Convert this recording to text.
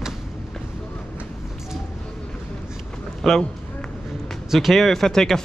Hello. Is it okay if I take a